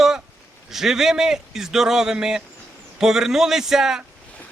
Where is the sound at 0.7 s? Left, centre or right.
Centre.